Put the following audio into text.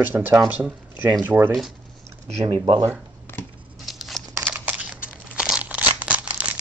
Tristan Thompson, James Worthy, Jimmy Butler.